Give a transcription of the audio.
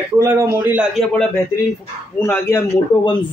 Motorola का model आ गया, बड़ा बेहतरीन फ़ोन आ गया, मोटो 1।